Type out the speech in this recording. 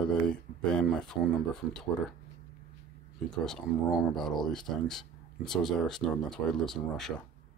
They banned my phone number from Twitter because I'm wrong about all these things. And so is Eric Snowden. That's why he lives in Russia.